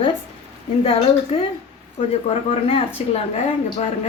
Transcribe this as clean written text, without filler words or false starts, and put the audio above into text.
இந்த அளவுக்கு கொஞ்சம் குறை குறைனே அரைச்சிக்கலாங்க. இங்கே பாருங்கள்.